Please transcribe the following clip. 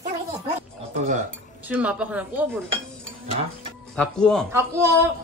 아빠가 지금 아빠 그냥 구워버려. 다? 다 구워. 다 구워.